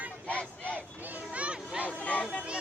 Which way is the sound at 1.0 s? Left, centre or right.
Right.